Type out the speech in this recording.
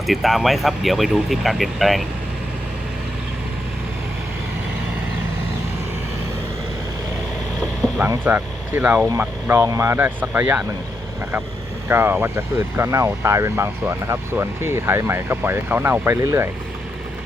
ติดตามไว้ครับ เดี๋ยวไปดูคลิปการเปลี่ยนแปลง หลังจากที่เราหมักดองมาได้สักระยะหนึ่งนะครับ ก็วัชพืชก็เน่าตายเป็นบางส่วนนะครับ ส่วนที่ไถใหม่ก็ปล่อยให้เขาเน่าไปเรื่อยๆ